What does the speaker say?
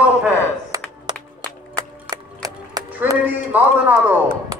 Lopez. Trinity Maldonado.